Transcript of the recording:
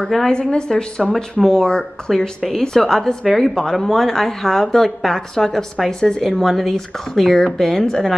Organizing this, there's so much more clear space. So at this very bottom one, I have the like backstock of spices in one of these clear bins, and then